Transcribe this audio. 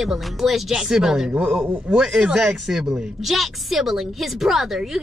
Sibling. Where's Jack's brother? What exact sibling? Jack's sibling, his brother. You